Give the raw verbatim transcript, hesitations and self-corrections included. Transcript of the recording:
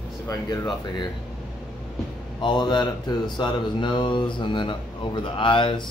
See if I can get it off of here. All of that up to the side of his nose and then over the eyes.